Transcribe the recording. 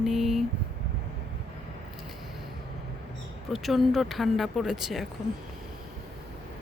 নেই। প্রচণ্ড ঠান্ডা পড়েছে এখন।